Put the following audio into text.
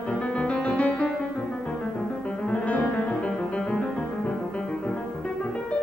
(no speech)